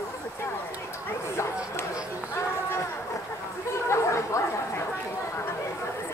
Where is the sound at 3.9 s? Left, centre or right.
Left.